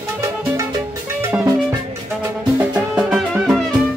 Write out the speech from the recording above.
(no speech)